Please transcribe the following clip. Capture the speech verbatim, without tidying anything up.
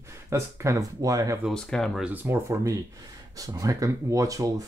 That's kind of why I have those cameras. It's more for me, so I can watch all the